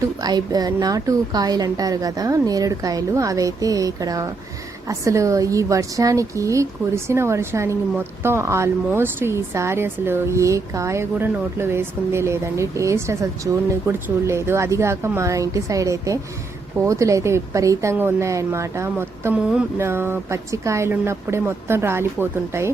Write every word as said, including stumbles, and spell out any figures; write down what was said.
నాటు కాయలు అంటారు కదా, నేరేడు కాయలు, అవైతే ఇక్కడ అసలు ఈ వర్షానికి, కురిసిన వర్షానికి మొత్తం ఆల్మోస్ట్ ఈసారి అసలు ఏ కాయ కూడా నోట్లో వేసుకుందే లేదండి. టేస్ట్ అసలు చూడని కూడా చూడలేదు. అదిగాక మా ఇంటి సైడ్ అయితే కోతులు అయితే విపరీతంగా ఉన్నాయన్నమాట. మొత్తము పచ్చికాయలు ఉన్నప్పుడే మొత్తం రాలిపోతుంటాయి.